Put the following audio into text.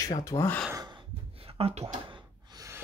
Światła. A tu.